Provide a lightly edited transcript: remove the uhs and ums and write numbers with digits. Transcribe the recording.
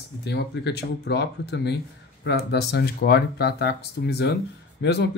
E tem um aplicativo próprio também da Soundcore para estar customizando. Mesmo